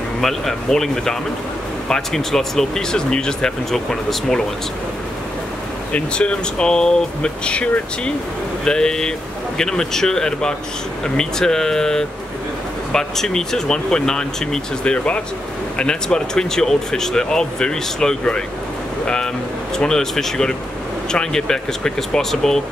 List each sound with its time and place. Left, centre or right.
0.2 s speech: centre
5.9 s speech: centre
19.8 s speech: centre